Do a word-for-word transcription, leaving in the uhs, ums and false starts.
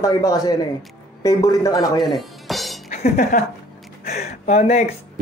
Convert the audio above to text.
Ng iba kasi ano eh. Favorite ng anak ko yan eh. Oh, next.